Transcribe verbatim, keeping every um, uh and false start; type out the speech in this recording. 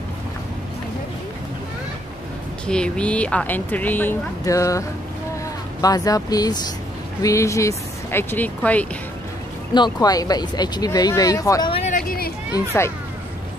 Okay, we are entering the bazaar place, which is actually quite, not quite, but it's actually very, very hot inside.